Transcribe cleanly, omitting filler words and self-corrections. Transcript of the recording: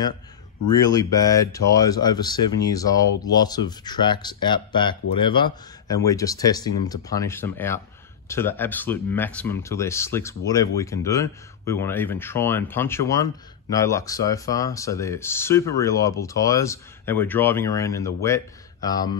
Really bad tires, over 7 years old, lots of tracks out back, whatever. And we're just testing them to punish them out to the absolute maximum till they're slicks, whatever we can do. We want to even try and puncture one. No luck so far. So they're super reliable tires, and we're driving around in the wet.